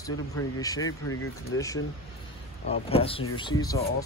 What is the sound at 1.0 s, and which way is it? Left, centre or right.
Speech, left.